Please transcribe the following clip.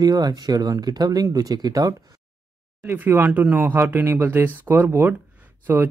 Video, I've shared one GitHub link, do check it out. If you want to know how to enable this scoreboard, so